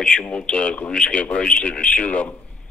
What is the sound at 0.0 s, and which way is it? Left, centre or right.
A man's voice, left.